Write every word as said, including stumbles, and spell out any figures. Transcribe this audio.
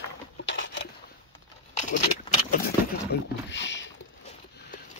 아이고, 씨.